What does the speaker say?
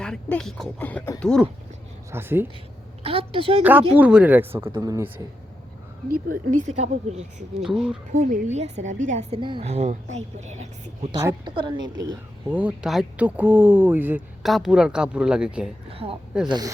আর কি কব দূর চাচি। হাতটা সরাই দিবি। কাপড় পরে রাখছো কে তুমি নিচে? নিচে কাপড় পরে রাখছি। তোর ফোমের ইয়ে আছে না, বিড়া আছে না, হ্যাঁ। তাই পরে রাখছি। ও তাই? শক্ত করার লেগে। ও তাই তো কই যে কাপড় আর কাপড় লাগে কে? হ্যাঁ। এ চাচি।